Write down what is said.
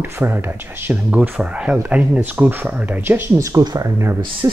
For our digestion and good for our health. Anything that's good for our digestion is good for our nervous system.